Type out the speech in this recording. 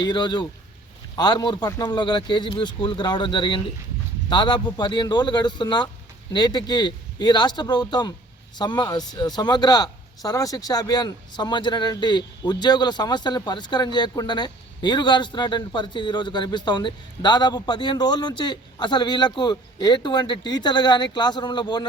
ఈరోజు ఆర్మూర్ పట్టణంలో గల కేజీబీ స్కూల్కి రావడం జరిగింది. దాదాపు 15 రోజులు గడుస్తున్నా నేటికి ఈ రాష్ట్ర ప్రభుత్వం సమగ్ర సర్వశిక్ష అభియాన్ సంబంధించినటువంటి ఉద్యోగుల సమస్యల్ని పరిష్కారం చేయకుండానే నీరు గారుస్తున్నటువంటి పరిస్థితి ఈరోజు కనిపిస్తూ ఉంది. దాదాపు 15 రోజుల నుంచి అసలు వీళ్ళకు ఎటువంటి టీచర్లు కానీ క్లాస్ రూమ్లో.